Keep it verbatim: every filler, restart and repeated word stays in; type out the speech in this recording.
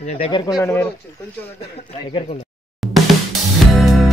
దగ్గరకు ఉండండి మీరు, దగ్గరకు ఉండండి.